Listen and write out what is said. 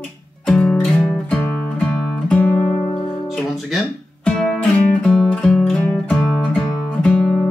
So once again.